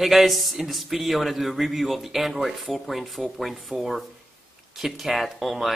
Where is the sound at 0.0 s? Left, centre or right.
Centre.